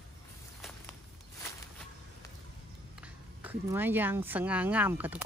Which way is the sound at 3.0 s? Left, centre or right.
Centre.